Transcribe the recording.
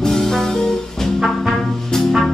(no speech)